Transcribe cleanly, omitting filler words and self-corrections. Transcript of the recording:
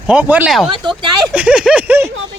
หกเบิดแล้ว โอ้ย ตกใจ